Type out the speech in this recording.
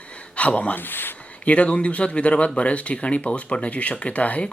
हवामान. येत्या 2 दिवसात विदर्भात बऱ्याच ठिकाणी पाऊस पडण्याची शक्यता आहे.